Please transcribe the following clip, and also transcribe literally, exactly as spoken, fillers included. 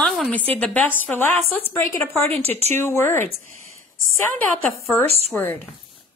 When we saved the best for last, let's break it apart into two words. Sound out the first word.